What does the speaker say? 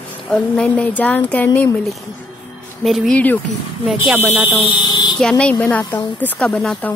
और नई नई जानकारी नहीं मिलेगी मेरी वीडियो की, मैं क्या बनाता हूँ क्या नहीं बनाता हूँ, किसका बनाता हूँ।